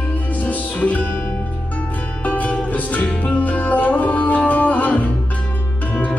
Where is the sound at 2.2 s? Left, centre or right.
Left.